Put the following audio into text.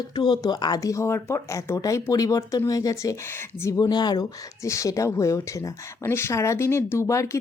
একটু হতো। আদি হওয়ার পর এতটাই পরিবর্তন হয়ে গেছে জীবনে আরও যে সেটাও হয়ে ওঠে না। মানে সারাদিনে দুবার কি।